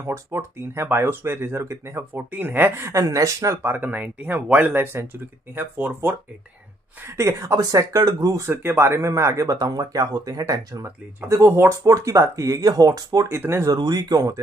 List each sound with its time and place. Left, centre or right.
0.0 s speech: right
2.1 s speech: right
2.9 s speech: right
3.6 s speech: right
7.5 s speech: right
8.5 s speech: right
9.6 s speech: right
11.4 s speech: right
13.3 s speech: right
13.7 s speech: right